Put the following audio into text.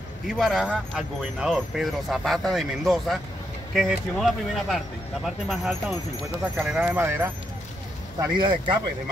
Y baraja al gobernador Pedro Zapata de Mendoza, que gestionó la primera parte, la parte más alta donde se encuentra esa escalera de madera, salida de escape de